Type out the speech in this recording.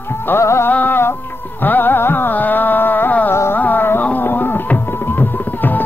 آ.